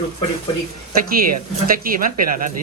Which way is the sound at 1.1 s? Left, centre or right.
Right.